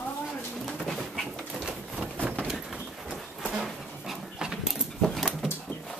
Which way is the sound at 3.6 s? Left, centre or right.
Centre.